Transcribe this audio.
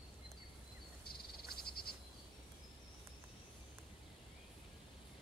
(no speech)